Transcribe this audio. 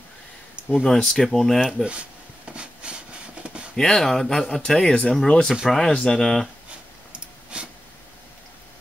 We're going to skip on that, but yeah, I tell you, I'm really surprised that.